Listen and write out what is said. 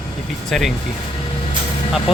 I pizzerynki. A po